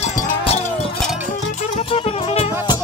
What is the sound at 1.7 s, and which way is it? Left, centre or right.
Music, left.